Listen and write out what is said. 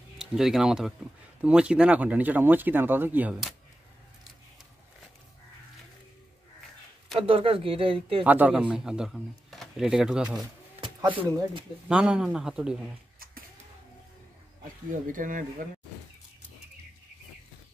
যদি নামাতে হবে একটু, তো মচকি দে না, ওখানটা নিচেটা মচকি দে না, তাতে কী হবে? আর দরকার কি এটা এদিক থেকে? আর দরকার নেই, আর দরকার নেই, এটাকে ঢুকাতে হবে। হাতুড়ি মেরে ঢুকলে। না না না না, হাতুড়ি হবে। আর কি হবে এটা না ঢুকানো।